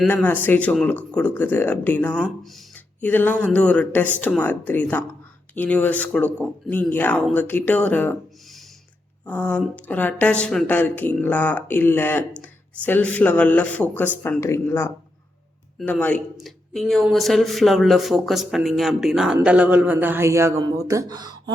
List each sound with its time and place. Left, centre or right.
0.0 s speech: centre
9.2 s speech: centre